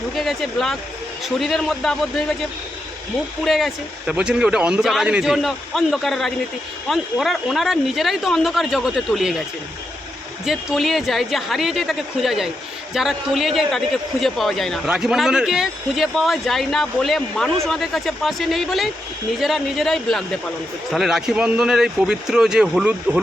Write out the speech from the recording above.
ঢুকে গেছে, ব্ল্যাক শরীরের মধ্যে আবদ্ধ হয়ে গেছে, মুখ পুড়ে গেছে। তা বলছেন কি ওটা অন্ধকার রাজনীতি? যার জন্য অন্ধকার রাজনীতি। ওনারা নিজেরাই তো অন্ধকার জগতে তলিয়ে গেছেন। যে তলিয়ে যায়, যে হারিয়ে যায় তাকে খোঁজা যায়, যারা তলিয়ে যায় তাদেরকে খুঁজে পাওয়া যায় না। রাখি বন্ধনের- ওনাদেরকে খুঁজে পাওয়া যায় না বলে মানুষ ওনাদের কাছে পাশে নেই বলে নিজেরা নিজেরাই ব্ল্যাক ডে পালন করছে। তাহলে রাখি বন্ধনের এই পবিত্র যে হলুদ।